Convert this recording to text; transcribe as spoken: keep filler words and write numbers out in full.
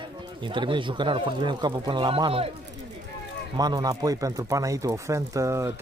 Intervine Juncănaru foarte bine cu capul până la Manu. Manu înapoi pentru Panait, o fentă.